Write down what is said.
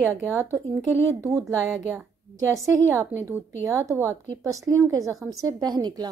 गया तो इनके लिए दूध लाया गया। जैसे ही आपने दूध पिया तो वो आपकी पसलियों के ज़ख्म से बह निकला।